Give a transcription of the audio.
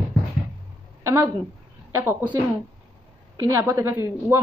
Ẹ má gùn, ẹ kọ̀ kó sínú kíní abọ́ tẹ́ fẹ́ fi warm.